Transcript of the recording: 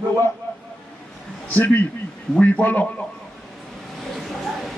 Gbé wá síbí wí fọlọ́.